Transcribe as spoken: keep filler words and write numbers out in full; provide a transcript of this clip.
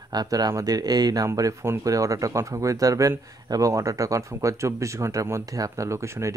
আপনারা আমাদের এই নাম্বারে ফোন করে অর্ডারটা কনফার্ম করে দিতে পারবেন এবং অর্ডারটা কনফার্ম করার চব্বিশ ঘন্টার মধ্যে আপনার লোকেশনে।